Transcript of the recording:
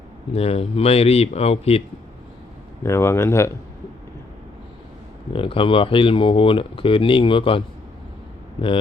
นะไม่รีบเอาผิด นะว่างั้นเถอะ นะคำว่าฮิลมูฮูนะคือนิ่งไว้ก่อน นะ